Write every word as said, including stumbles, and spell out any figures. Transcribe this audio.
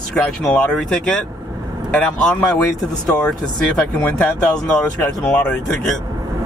Scratching a lottery ticket, and I'm on my way to the store to see if I can win ten thousand dollars scratching a lottery ticket.